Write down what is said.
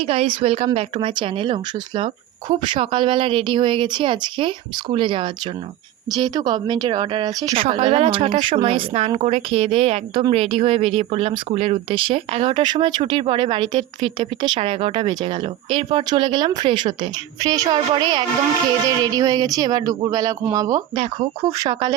Guys, welcome back to my channel Anshu's vlog. খুব সকালবেলা ready হয়ে গেছি আজকে স্কুলে যাওয়ার জন্য, যেহেতু গভর্নমেন্টের অর্ডার আছে। সকালবেলা 6টার সময় স্নান করে খেয়ে দিয়ে একদম রেডি হয়ে বেরিয়ে পড়লাম স্কুলের উদ্দেশ্যে। 11টার সময় ছুটির পরে বাড়িতে ফিরতে ফিরতে 11:30 বেজে গেল। এরপর চলে গেলাম ফ্রেশ হতে। ফ্রেশ হওয়ার পরে একদম খেয়ে দিয়ে রেডি হয়ে গেছি, এবার দুপুরবেলা ঘুমাবো। দেখো খুব সকালে।